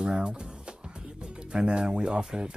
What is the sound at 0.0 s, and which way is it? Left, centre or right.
Speech, right.